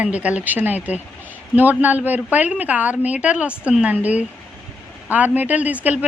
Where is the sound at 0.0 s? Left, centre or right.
Centre.